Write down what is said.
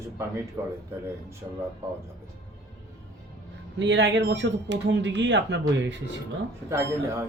Permit করে তাহলে ইনশাল্লাহ পাওয়া যাবে। মানে এর আগের বছর তো প্রথম দিকেই আপনার বই এসেছিল। সেটা আগে।